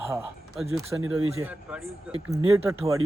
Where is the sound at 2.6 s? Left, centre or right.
Centre.